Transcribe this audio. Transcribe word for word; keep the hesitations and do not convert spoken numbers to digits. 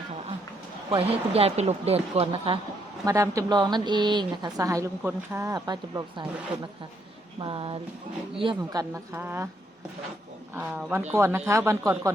ค่ะอ่ะปล่อยให้คุณยายไปหลบแดดก่อนนะคะ มาดามจำลองนั่นเองนะคะ สหายลุงพลค่ะ ป้าจำลองสหายลุงพลนะคะ มาเยี่ยมกันนะคะ อ่าวันก่อนนะคะ วันก่อนก่อน